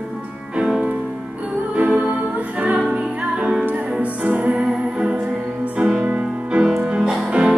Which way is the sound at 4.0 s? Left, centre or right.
Right.